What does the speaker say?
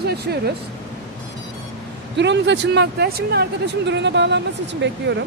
Açıyoruz. Drone'umuz açılmakta. Şimdi arkadaşım drone'a bağlanması için bekliyorum.